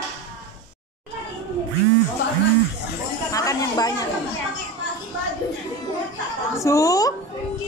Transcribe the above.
Makan yang banyak. Su.